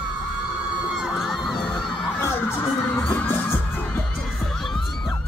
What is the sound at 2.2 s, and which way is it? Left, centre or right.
Music, left.